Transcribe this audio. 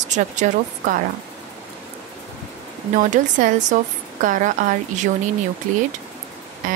Structure of Chara. Nodal cells of Chara are uninucleate.